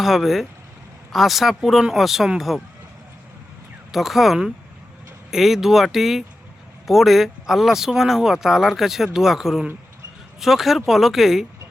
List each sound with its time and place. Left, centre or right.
0.0 s speech: centre
3.9 s speech: centre